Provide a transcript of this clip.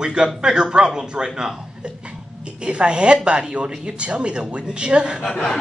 We've got bigger problems right now. If I had body odor, you'd tell me though, wouldn't you?